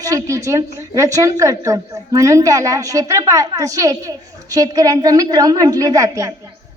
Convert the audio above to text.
शेतीचे रक्षण करतो, म्हणून त्याला क्षेत्रपाळ तसेच शेतकऱ्यांचा मित्र म्हटले जाते.